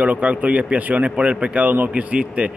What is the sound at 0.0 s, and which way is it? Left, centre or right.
A man's voice, right.